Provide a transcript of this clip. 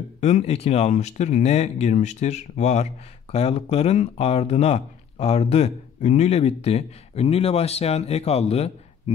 ın ekini almıştır. Ne girmiştir? Var. Kayalıkların ardına, ardı ünlüyle bitti. Ünlüyle başlayan ek aldı.